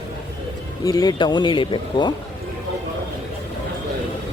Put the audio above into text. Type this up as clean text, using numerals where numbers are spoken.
ಇಲ್ಲಿ ಡೌನ್ ಇಳಿಬೇಕು.